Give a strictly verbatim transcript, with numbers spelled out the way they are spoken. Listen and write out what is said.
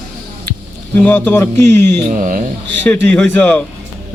তুমি অত বড় কি সেটি হয়েছ।